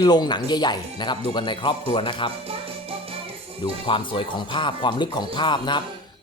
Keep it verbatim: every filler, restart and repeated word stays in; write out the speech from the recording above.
โรงหนังใหญ่ๆนะครับ ดูกันในครอบครัวนะครับ ดูความสวยของภาพความลึกของภาพนะครับ